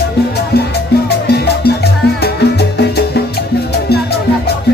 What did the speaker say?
(no speech)